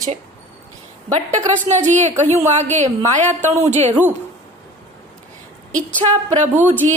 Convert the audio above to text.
છે. ભટ્ટ કૃષ્ણજીએ કહ્યું વાગે માયા તણું જે રૂપ, ઈચ્છા પ્રભુજી.